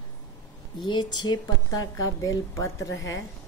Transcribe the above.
ये 6 पत्ता का बेलपत्र है।